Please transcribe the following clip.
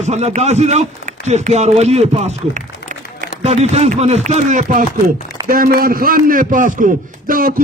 مسله داسې ده چې اختیار ولي یې پاس کو، د ډیفنس منسټر نه پاس کو، د عمران خان نه پاس کو، د.